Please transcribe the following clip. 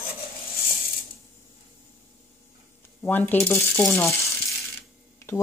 1 tablespoon of